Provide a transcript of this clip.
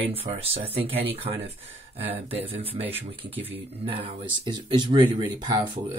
Rainforest. So I think any kind of bit of information we can give you now is really, really powerful.